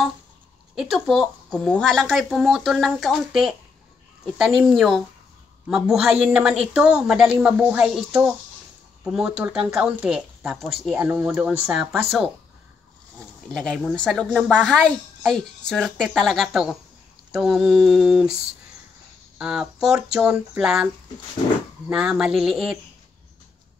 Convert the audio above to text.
Ito po, kumuha lang kayo, pumutol ng kaunti. Itanim nyo, mabuhayin naman ito, madaling mabuhay ito. Pumutol kang kaunti, tapos iano mo doon sa paso. O, ilagay mo na sa loob ng bahay. Ay, swerte talaga to. Itong fortune plant na maliliit.